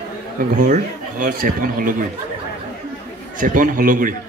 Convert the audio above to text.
ঘৰ? ঘৰ চেপন হলগুৰি। চেপন হলগুৰি।